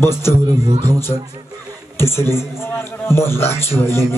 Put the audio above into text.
वस्तुहरू भोगाउँछन्। त्यसैले म लाग्छु अहिले।